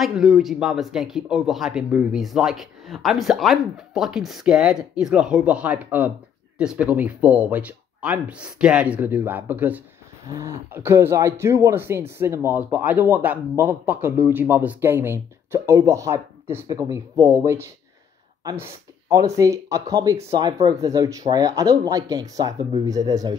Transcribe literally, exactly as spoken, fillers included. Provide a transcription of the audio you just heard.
Like Luigi Mothers can keep overhyping movies. Like, I'm I'm fucking scared he's gonna overhype um Despicable Me four, which I'm scared he's gonna do that because because I do want to see in cinemas, but I don't want that motherfucker Luigi Mothers Gaming to overhype Despicable Me four, which I'm honestly, I can't be excited for it because there's no trailer. I don't like getting excited for movies that there's no